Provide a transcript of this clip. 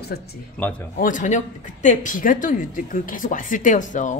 없었지. 맞아. 저녁 그때 비가 또 계속 왔을 때였어.